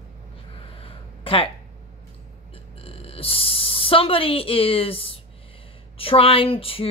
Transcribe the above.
Okay. Somebody is trying to